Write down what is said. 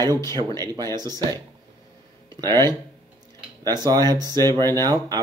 I don't care what anybody has to say. All right? That's all I have to say right now.